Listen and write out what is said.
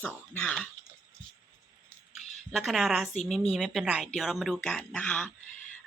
2นะคะ ลัคนาราศีไม่มีไม่เป็นไร เดี๋ยวเรามาดูกันนะคะ